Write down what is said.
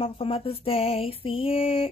For Mother's Day. See it?